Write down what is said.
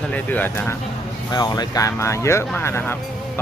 ทะเลเดือดนะฮะไปออกรายการมาเยอะมากนะครับ